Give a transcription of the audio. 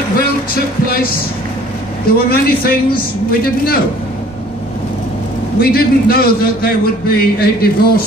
Vote took place, there were many things we didn't know. We didn't know that there would be a divorce.